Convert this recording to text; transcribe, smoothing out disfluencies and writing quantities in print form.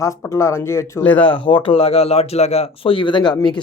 Hospital run చేయొచ్చు, లేదా hotel లాగా, లాడ్జ్ లాగా. సో ఈ విధంగా మీకు.